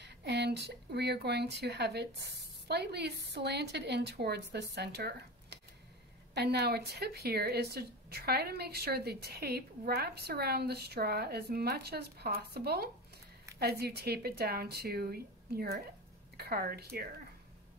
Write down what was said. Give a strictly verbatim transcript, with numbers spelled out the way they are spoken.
And we are going to have it slightly slanted in towards the center. And now a tip here is to try to make sure the tape wraps around the straw as much as possible as you tape it down to your card here.